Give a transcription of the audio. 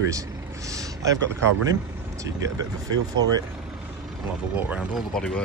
I have got the car running so you can get a bit of a feel for it. We'll have a walk around all the bodywork.